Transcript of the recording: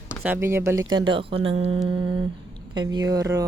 Sabi niya balikan daw ako ng €5.